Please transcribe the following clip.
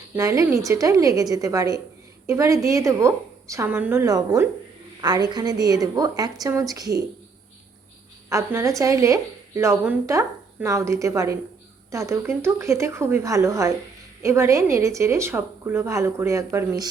নইলে নিচেটায় লেগে যেতে পারে। এবারে দিয়ে দেবো সামান্য লবণ, আর এখানে দিয়ে দেবো 1 চামচ ঘি। আপনারা চাইলে লবণটা নাও দিতে পারেন, তাতেও কিন্তু খেতে খুবই ভালো হয়। এবারে নেড়ে চেড়ে সবগুলো ভালো করে একবার মিশিয়ে।